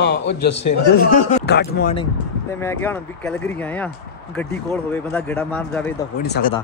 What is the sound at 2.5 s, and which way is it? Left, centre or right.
Speech, centre.